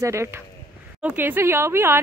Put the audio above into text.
It. Okay, so here we are.